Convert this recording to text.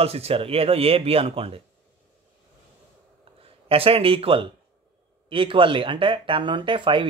ఇచ్చారు, ఏదో A B అనుకోండి. అసైన్డ్ ఈక్వల్లీ అంటే 10 ఉంటే 5.